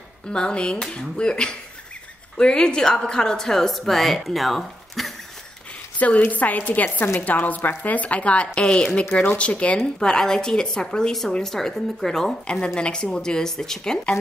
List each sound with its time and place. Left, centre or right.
0.3 s a woman's voice: centre
5.9 s a woman's voice: left
9.1 s a woman's voice: left